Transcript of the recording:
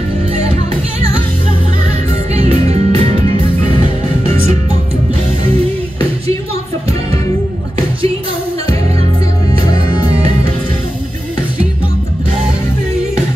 Let her get under my skin. She wants to play me. She wants to play you. She gonna get herself in trouble. That's what she gonna do. She wants to play me.